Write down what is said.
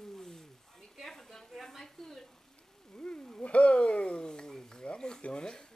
Be careful, don't grab my food. Whoa! You're almost doing it.